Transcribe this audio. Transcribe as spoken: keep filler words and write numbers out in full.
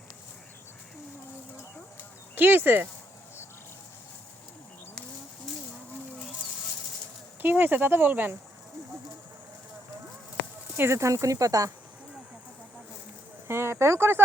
কি হয়েছে? কি হয়েছে তা তো বলবেন। এই যে থানকুনি পাতা। হ্যাঁ, প্রেম করেছ।